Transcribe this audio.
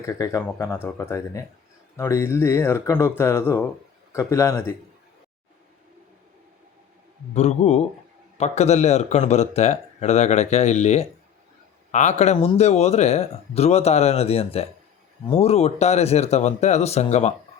ಕೈಕಾಲು ಮುಖನ ತೊಳ್ಕೊತಾ ಇದ್ದೀನಿ. ನೋಡಿ, ಇಲ್ಲಿ ಹರ್ಕೊಂಡು ಹೋಗ್ತಾ ಇರೋದು ಕಪಿಲಾ ನದಿ. ಭೃಗು ಪಕ್ಕದಲ್ಲೇ ಹರ್ಕೊಂಡು ಬರುತ್ತೆ ಎಡದ ಕಡೆಗೆ. ಇಲ್ಲಿ ಆ ಕಡೆ ಮುಂದೆ ಹೋದರೆ ಧ್ರುವ ತಾರೆ ನದಿಯಂತೆ. ಮೂರು ಒಟ್ಟಾರೆ ಸೇರ್ತವಂತೆ, ಅದು ಸಂಗಮ.